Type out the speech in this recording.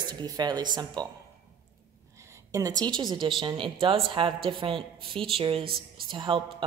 To be fairly simple. In the Teacher's Edition, it does have different features to help.